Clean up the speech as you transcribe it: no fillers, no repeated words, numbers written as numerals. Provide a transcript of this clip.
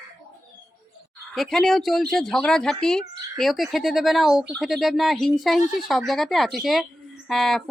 এখানেও চলছে ঝগড়াঝাটি, এ ওকে খেতে দেবে না, ও ওকে খেতে দেবে না, হিংসা হিংসি সব জায়গাতে আছে। সে।